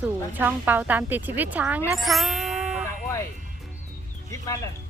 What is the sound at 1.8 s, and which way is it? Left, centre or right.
Music, centre.